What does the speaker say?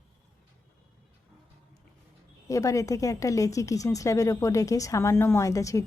এবার এ থেকে একটা লেচি কিচেন স্ল্যাবের ওপর রেখে সামান্য ময়দা।